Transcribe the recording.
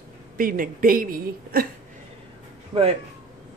Feeding a baby. But.